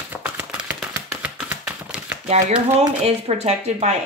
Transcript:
Yeah, your home is protected by